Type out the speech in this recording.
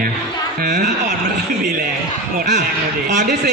ฮะ อ่อนมันไม่มีแรง หมดแรงพอดี อ่อนที่